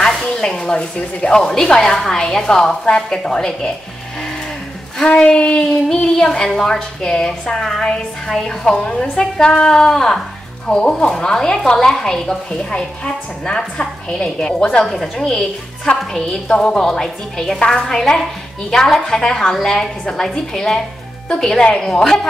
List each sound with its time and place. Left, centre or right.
0.0 s a woman's voice: centre
5.0 s a woman's voice: centre